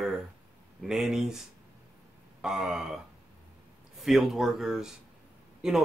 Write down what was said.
Nannies, field workers, you know,